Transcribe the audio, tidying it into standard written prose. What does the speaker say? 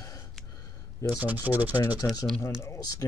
Yes, I'm sort of paying attention. I know.